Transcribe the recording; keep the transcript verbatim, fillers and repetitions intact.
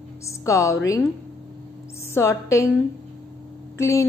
Scouring, sorting, cleaning.